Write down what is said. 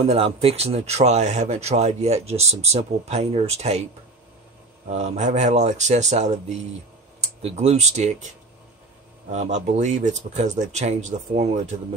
One that I'm fixing to try, I haven't tried yet, just some simple painter's tape. I haven't had a lot of success out of the GlueStik. I believe it's because they've changed the formula to the